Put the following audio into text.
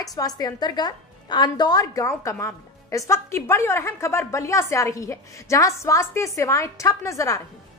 स्वास्थ्य अंतर्गत अंदौर गांव का मामला। इस वक्त की बड़ी और अहम खबर बलिया से आ रही है, जहां स्वास्थ्य सेवाएं ठप नजर आ रही हैं।